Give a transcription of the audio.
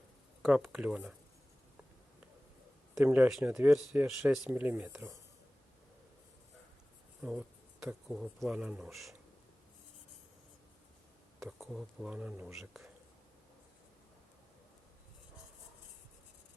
Кап клена. Темлячное отверстие 6 мм. Вот такого плана нож. Такого плана ножик.